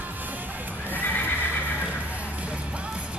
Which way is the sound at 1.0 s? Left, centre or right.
Left.